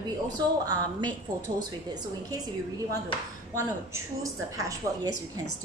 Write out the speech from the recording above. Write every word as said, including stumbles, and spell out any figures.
We also uh, made photos with it, so in case if you really want to want to choose the patchwork, yes, you can still.